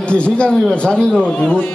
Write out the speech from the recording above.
25 aniversari de l'Orquibús.